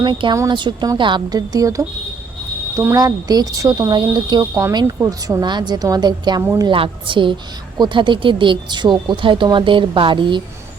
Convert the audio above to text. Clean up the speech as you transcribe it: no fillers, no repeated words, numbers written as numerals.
কেমন আছো একটু আমাকে আপডেট দিও তো। তোমরা দেখছো, তোমরা কিন্তু কেউ কমেন্ট করছো না যে তোমাদের কেমন লাগছে, কোথা থেকে দেখছো, কোথায় তোমাদের বাড়ি।